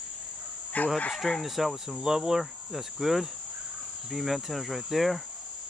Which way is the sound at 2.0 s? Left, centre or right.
Centre.